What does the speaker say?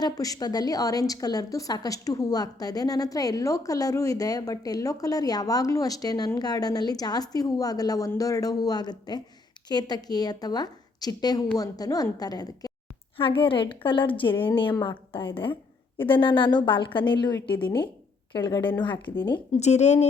ಪುಷ್ಪದಲ್ಲಿ orange ಕಲರ್ದು ಸಾಕಷ್ಟು ಹೂವು ಆಗ್ತಾಯಿದೆ. ನನ್ನ ಹತ್ರ ಎಲ್ಲೋ ಕಲರು ಇದೆ, but yellow colour ಯಾವಾಗಲೂ ಅಷ್ಟೇ ನನ್ನ ಗಾರ್ಡನಲ್ಲಿ ಜಾಸ್ತಿ ಹೂವು ಆಗಲ್ಲ, ಒಂದೋ ಎರಡೋ ಹೂವು ಆಗುತ್ತೆ. ಕೇತಕಿ ಅಥವಾ ಚಿಟ್ಟೆ ಹೂವು ಅಂತಲೂ ಅಂತಾರೆ ಅದಕ್ಕೆ. ಹಾಗೆ red colour geranium ಆಗ್ತಾಯಿದೆ. ಇದನ್ನು ನಾನು ಬಾಲ್ಕನಿಲೂ ಇಟ್ಟಿದ್ದೀನಿ, ಕೆಳಗಡೆನೂ ಹಾಕಿದ್ದೀನಿ. ಜಿರೇನಿಯಂ.